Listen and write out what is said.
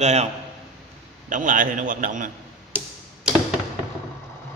Không? Đóng lại thì nó hoạt động nè.